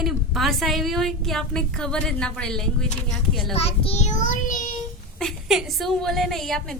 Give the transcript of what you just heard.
એની ભાષા એવી હોય કે આપને ખબર જ ના પડે, લેંગ્વેજ એની આખી અલગ હોય. શું બોલે ને એ આપને.